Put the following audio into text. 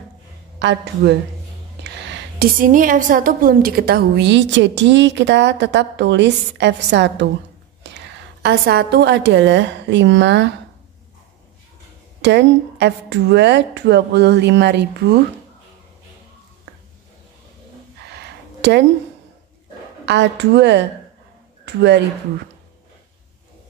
A2. Di sini F1 belum diketahui, jadi kita tetap tulis F1. A1 adalah 5 dan F2 25.000 dan A2 2.000.